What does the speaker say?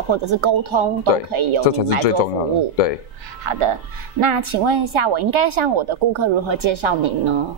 或者是沟通，都可以由这才是最重要的。对。好的，那请问一下，我应该向我的顾客如何介绍您呢？